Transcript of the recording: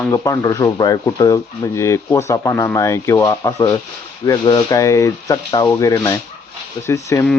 अंग पांढरं शुभ्र आहे, कुठं म्हणजे कोसापणा नाही किंवा असं वेगळं काय चट्टा वगैरे नाही. तशीच सेम.